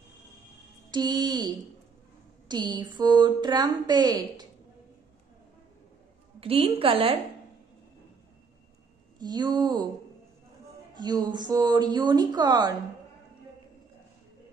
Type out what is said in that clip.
T, T for trumpet. Green color. U, U for unicorn.